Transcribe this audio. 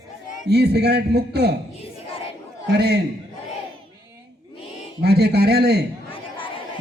E cigarette मुक्त करेन. माझे कार्यालय.